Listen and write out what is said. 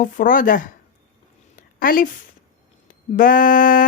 Mufradah. Alif, Ba.